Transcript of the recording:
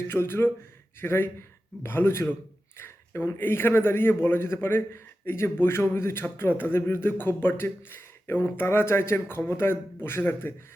চলছিল সেটাই ভালো ছিল। এবং এইখানে দাঁড়িয়ে বলা যেতে পারে, এই যে বৈষম্যবিরোধী ছাত্ররা, তাদের বিরুদ্ধে ক্ষোভ বাড়ছে এবং তারা চাইছেন ক্ষমতায় বসে থাকতে।